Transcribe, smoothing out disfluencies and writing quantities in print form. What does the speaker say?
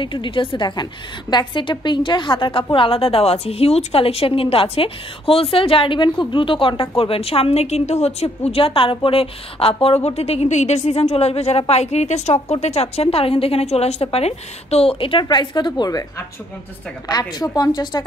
একটু ডিটেলসে দেখান। ব্যাক সাইডটা প্রিন্টের, হাতার কাপড় আলাদা দেওয়া আছে। হিউজ কালেকশন কিন্তু আছে। হোলসেল যারা নেবেন খুব দ্রুত কন্ট্যাক্ট করবেন। সামনে কিন্তু হচ্ছে পূজা, তারপরে পরবর্তীতে কিন্তু ঈদের সিজন চলে আসবে। যারা পাইকারিতে স্টক করতে চাচ্ছেন তারা কিন্তু এখানে চলে আসতে পারেন। তো এটার প্রাইস কত পড়বে? 850 টাকা। 850 টাকা।